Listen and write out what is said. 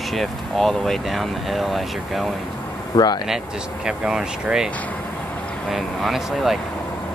Shift all the way down the hill as you're going. Right. And it just kept going straight. And honestly, like,